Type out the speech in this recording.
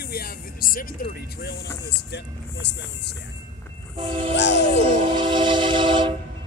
We have 730 trailing on this westbound stack. Woo!